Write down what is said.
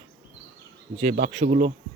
যে বাক্সগুলো।